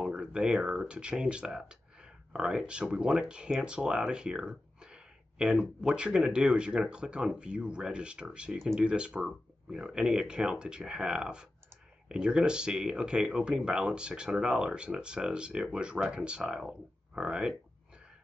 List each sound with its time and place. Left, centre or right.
0.0 s speech: centre